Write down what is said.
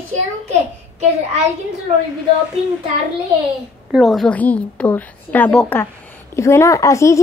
Dijeron que alguien se le olvidó pintarle los ojitos, la boca. Y suena así.